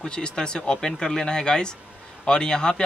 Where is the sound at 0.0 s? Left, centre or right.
Left.